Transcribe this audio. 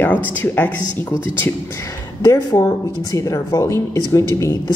Out to x is equal to 2. Therefore, we can say that our volume is going to be the